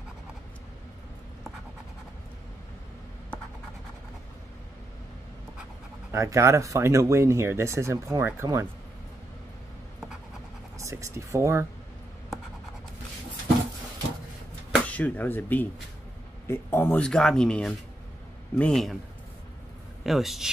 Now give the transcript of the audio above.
I gotta find a win here. This is important. Come on. 64. Shoot, that was a B. It almost got me, man. Man. It was.